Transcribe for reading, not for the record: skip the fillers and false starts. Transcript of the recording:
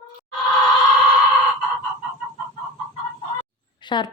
Shirt.